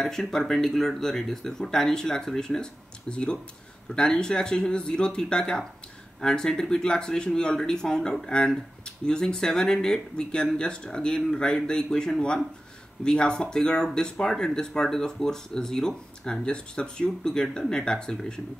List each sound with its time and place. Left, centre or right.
0.0 s speech: centre